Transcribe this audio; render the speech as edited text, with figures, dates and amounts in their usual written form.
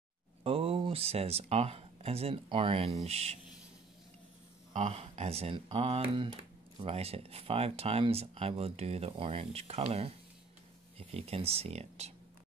O says ah as in orange. Ah as in on. Write it 5 times. I will do the orange color if you can see it.